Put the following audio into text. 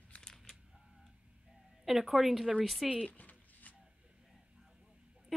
And according to the receipt, it